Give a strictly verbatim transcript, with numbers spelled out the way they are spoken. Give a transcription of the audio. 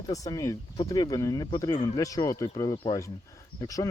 Самі, потрібен він, не потрібен, для чого той прилипач? Якщо